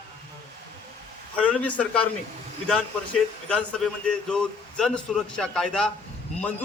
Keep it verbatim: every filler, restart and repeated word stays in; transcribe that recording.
फडणवीस सरकारने विधान परिषद, विधानसभेमध्ये जो जनसुरक्षा कायदा मंजूर.